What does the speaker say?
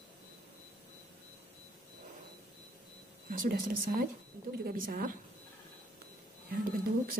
Nah, sudah selesai. Bentuk juga bisa ya, dibentuk.